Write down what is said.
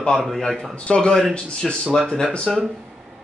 Bottom of the icon. So I'll go ahead and just select an episode.